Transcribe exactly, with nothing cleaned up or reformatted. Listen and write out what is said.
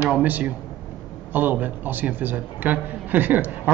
I'll miss you a little bit. I'll see you in phys ed, okay?